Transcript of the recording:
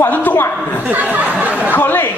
Qua, tutti quanti. Colleghi.